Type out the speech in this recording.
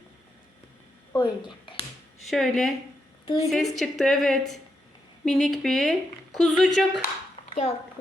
Oyuncak. Şöyle Duydun? ses çıktı, evet. Minik bir kuzucuk. Yok.